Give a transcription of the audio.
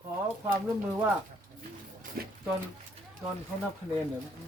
ขอความร่วมมือว่า ตอนเขานับคะแนนเนี่ย